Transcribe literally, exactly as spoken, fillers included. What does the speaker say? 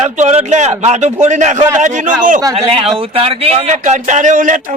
તો એટલે માથું ફોડી નાખો દાજીનું હું. અલે અવતાર કે. તમે કંટાળે લે.